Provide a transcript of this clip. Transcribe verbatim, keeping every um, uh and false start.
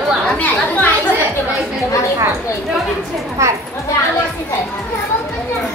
અમે.